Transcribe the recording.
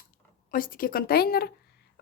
Ось такий контейнер.